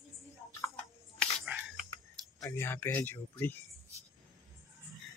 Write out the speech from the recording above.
और यहाँ पे है झोपड़ी।